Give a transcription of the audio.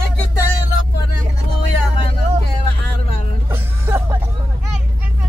Es que ustedes lo ponen puya, mano. Qué bárbaro.